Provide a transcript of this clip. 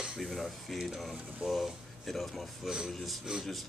Leaving our feet, the ball hit off my foot. It was just.